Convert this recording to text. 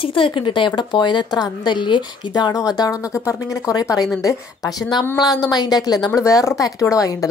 ചീത്ത കേൾക്കുന്നുണ്ട് കേട്ടോ, എവിടെ പോയത്, എത്ര അന്തല്ലേ, ഇതാണോ അതാണോ എന്നൊക്കെ പറഞ്ഞ് ഇങ്ങനെ കുറേ പറയുന്നുണ്ട്. പക്ഷെ നമ്മളതൊന്നും മൈൻഡാക്കില്ല, നമ്മൾ വേറൊരു പാക്കറ്റ് കൂടെ വാങ്ങിയിട്ടുണ്ടല്ലോ.